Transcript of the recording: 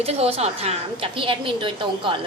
จะโทรสอบถามกับพี่แอดมินโดยตรงก่อนเลย